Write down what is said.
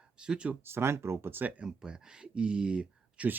Всю цю срань про УПЦ МП. І щось.